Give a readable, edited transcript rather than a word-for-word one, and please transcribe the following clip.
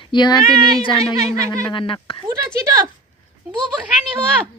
Yung ate ni Jano yung nanganak. उठ छिटो, बुबु खाने हो।